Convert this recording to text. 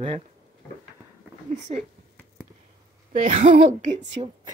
There. You see, they all gets your.